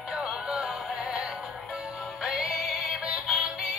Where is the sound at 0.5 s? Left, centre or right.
Centre.